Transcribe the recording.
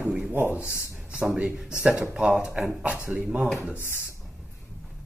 Who he was, somebody set apart and utterly marvellous.